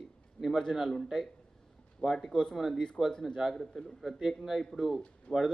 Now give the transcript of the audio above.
నిమజ్జనాలు ఉంటాయి. వాటి కోసం మనం తీసుకోవాల్సిన జాగ్రత్తలు, ప్రత్యేకంగా ఇప్పుడు వరద.